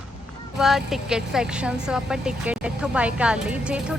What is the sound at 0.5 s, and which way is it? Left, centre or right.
A woman's voice, centre.